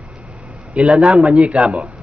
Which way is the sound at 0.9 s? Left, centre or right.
Right.